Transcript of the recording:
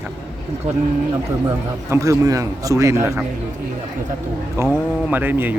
ครับ เป็นคนอำเภอเมืองครับ อำเภอเมืองสุรินทร์เหรอครับ แต่ได้เมียอยู่ที่อำเภอท่าตูม อ๋อมาได้เมียอยู่